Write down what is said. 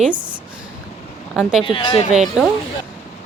అంతే fixed rate.